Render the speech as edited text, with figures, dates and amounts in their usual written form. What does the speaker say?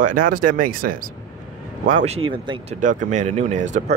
How does that make sense? Why would she even think to duck Amanda Nunes? The